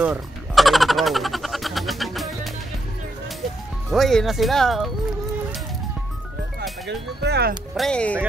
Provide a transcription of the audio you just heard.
Siya yung pro. Uy, na sila. Tagal mo pre ah. Pre.